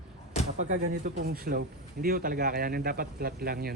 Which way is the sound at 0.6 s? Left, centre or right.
Right.